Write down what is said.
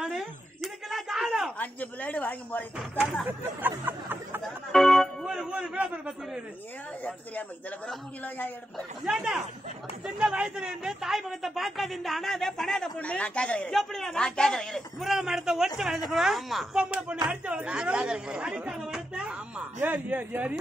இதுக்கெல்லாம் காரணம் 5 பிளேடு வாங்கி போறேன். ஊரு ஊரு விளம்பரம் பத்தி ஏன் எடுத்துக்கிறியாம இதுல இருக்கிற முடியல ஏன் எடுப்பேன்? ஏண்டா சின்ன வயசுல இருந்து தாய் முகத்தை பார்க்காத இந்த அனாதை பணாத பொண்ணு. நான் கேக்குறேன் இரு. எப்படி நான் கேக்குறேன் இரு. முருகை மரத்தை ஒடிச்சு வளர்த்துக்கணும், பொம்பளை பொண்ணு அடிச்சு வளர்த்துக்கணும், அடிக்காத வளர்த்த. ஆமா. ஏறி ஏறி ஏறி.